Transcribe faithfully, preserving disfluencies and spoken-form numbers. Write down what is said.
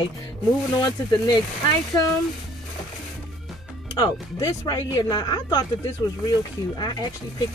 Moving on to the next item. Oh, this right here. Now, I thought that this was real cute. I actually picked